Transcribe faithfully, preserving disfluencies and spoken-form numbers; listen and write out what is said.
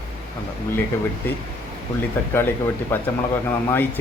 കണ്ടോ, ഉള്ളിയൊക്കെ വെട്ടി, ഉള്ളി തക്കാളിയൊക്കെ വെട്ടി, പച്ചമുളകൊക്കെ നന്നായി.